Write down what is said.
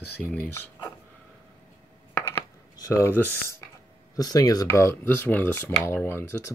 I've seen these. So this thing is about, this is one of the smaller ones. It's